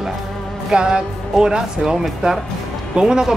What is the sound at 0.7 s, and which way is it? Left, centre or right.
Speech, right.